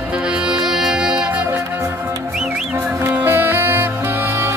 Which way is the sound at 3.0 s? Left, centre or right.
Right.